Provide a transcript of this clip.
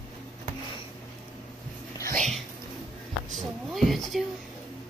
Okay. So all you have to do.